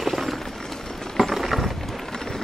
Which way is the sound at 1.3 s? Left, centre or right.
Centre.